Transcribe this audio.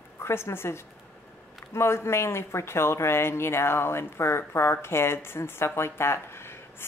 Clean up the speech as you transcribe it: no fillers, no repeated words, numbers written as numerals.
Christmas is most mainly for children, you know, and for our kids and stuff like that.